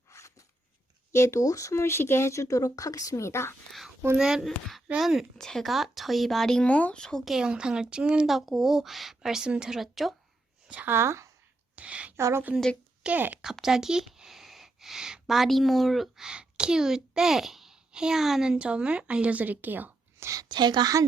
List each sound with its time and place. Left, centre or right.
0.1 s a sound: left
1.1 s speech: left
3.7 s whispering: centre
4.2 s speech: centre
7.3 s speech: centre
10.7 s a woman's voice: centre
10.9 s a woman's voice: right
11.8 s a woman's voice: centre
12.1 s a woman's voice: right
13.0 s speech: centre
13.4 s speech: centre; by 19.9 s right
20.1 s a woman's voice: right
20.4 s a woman's voice: right